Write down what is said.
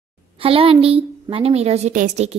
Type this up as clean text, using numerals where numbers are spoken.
Hello అండి, మనం ఈరోజు టేస్టీ.